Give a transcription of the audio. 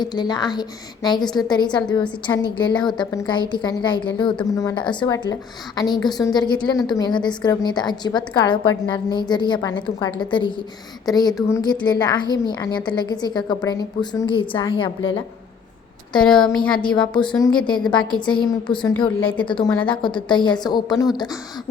घेतलेलं आहे. नाही घासलं तरी चालतं, व्यवस्थित छान निघलेलं होतं, पण काही ठिकाणी राहिलेलं होतं म्हणून मला असं वाटलं. आणि घसून जर घेतलं ना तुम्ही एखाद्या स्क्रबने तर अजिबात काळं पडणार नाही, जरी ह्या पाण्यातून काढलं तरीही. तर हे धुवून घेतलेलं आहे मी आणि आता लगेच एका कपड्याने पुसून घ्यायचं आहे आपल्याला. तर मी हा दिवा पुसून घेते, बाकीचंही मी पुसून ठेवलेलं आहे ते तर तुम्हाला दाखवतो. तर हे असं ओपन होतं.